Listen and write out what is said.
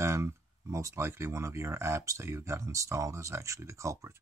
Then most likely one of your apps that you've got installed is actually the culprit.